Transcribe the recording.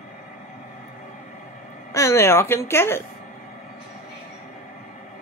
And now I can get it.